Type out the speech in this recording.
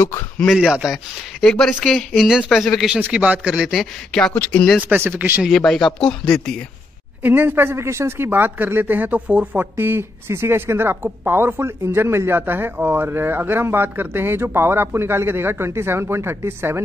Look मिल जाता है। एक बार इसके इंजन स्पेसिफिकेशंस की बात कर लेते हैं, क्या कुछ इंजन स्पेसिफिकेशन ये बाइक आपको देती है। इंजन स्पेसिफिकेशंस की बात कर लेते हैं तो 440 सीसी का इसके अंदर आपको पावरफुल इंजन मिल जाता है। और अगर हम बात करते हैं जो पावर आपको निकाल के देगा 27.37।